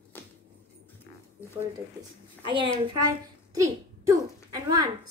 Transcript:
And fold it like this. Again, I will try. 3, 2, and 1.